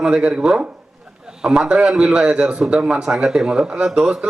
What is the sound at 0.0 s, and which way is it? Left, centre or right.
Speech, right.